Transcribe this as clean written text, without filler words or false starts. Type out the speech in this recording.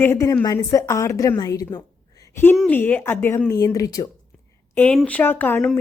അദ്ദേഹത്തിന്റെ മനസ്സ് ആർദ്രമായിരുന്നു. ഹിൻലിയെ അദ്ദേഹം നിയന്ത്രിച്ചു. ഏൻഷാ കാണും.